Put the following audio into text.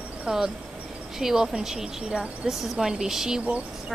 Called She-Wolf and She-Cheetah. This is going to be She-Wolf's.